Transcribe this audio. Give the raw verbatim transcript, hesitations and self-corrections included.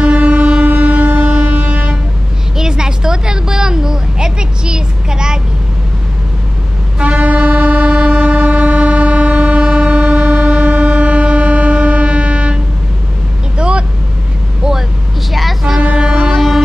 Я не знаю, что это было, но это через корабель. И тут, ой, и сейчас.